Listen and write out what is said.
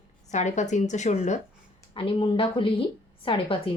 5.5 inch shoulder आणि मुंडा खोली ही 5.5 inch.